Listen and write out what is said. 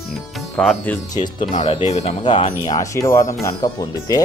ప్రార్థన చేస్తున్నాడు. అదే విధముగా నీ ఆశీర్వాదం కనుక పొందితే.